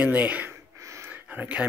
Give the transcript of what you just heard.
In there, and it came.